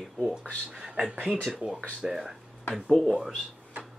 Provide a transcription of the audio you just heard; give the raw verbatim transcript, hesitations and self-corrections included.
Orcs and painted orcs there, and boars.